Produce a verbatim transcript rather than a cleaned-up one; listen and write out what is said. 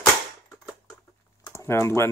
And when